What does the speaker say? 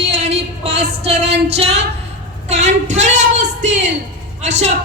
आणि पास्टरांच्या कांठळ्या बसतील अशा.